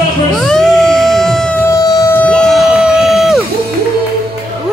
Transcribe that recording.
Wow.